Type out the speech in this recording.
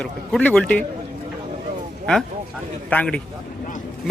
रुपये. कुठली गोल्टी? हां, तांगडी.